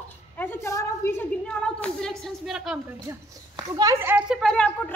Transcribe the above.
ऐसे चला रहा हूँ, पीछे गिरने वाला हूँ, तो ब्रेक सेंस मेरा काम कर गया। तो गाइस ऐसे पहले आपको।